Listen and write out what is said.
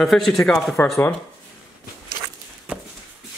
Officially take off the first one.